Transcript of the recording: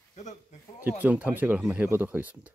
집중 탐색을 한번 해보도록 하겠습니다.